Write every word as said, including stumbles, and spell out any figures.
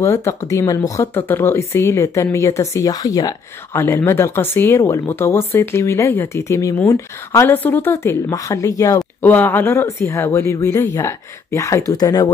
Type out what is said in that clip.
وتقديم المخطط الرئيسي للتنمية السياحية على المدى القصير والمتوسط لولاية تيميمون على السلطات المحلية وعلى رأسها وللولاية، بحيث تناول.